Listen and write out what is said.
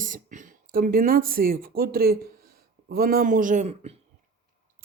Комбінації, в котрі вона може.